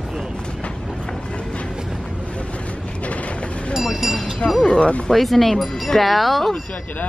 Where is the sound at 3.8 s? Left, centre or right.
Centre.